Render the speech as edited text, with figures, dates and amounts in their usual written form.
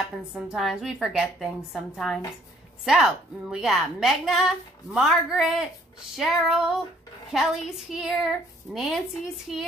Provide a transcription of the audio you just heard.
Happens sometimes. We forget things sometimes. So, we got Megna, Margaret, Cheryl, Kelly's here, Nancy's here.